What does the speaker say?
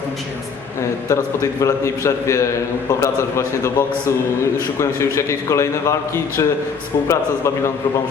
Przyjazd. Teraz po tej dwuletniej przerwie powracasz właśnie do boksu. Szykują się już jakieś kolejne walki, czy współpraca z Babilon Grupą?